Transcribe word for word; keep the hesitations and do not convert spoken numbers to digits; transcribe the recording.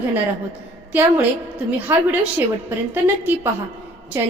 घेणार आहोत. त्यामुळे तुम्ही हा व्हिडिओ शेवटपर्यंत नक्की पहा. चॅनल.